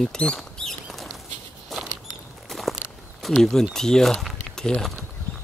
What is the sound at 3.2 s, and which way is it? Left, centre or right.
Speech, centre.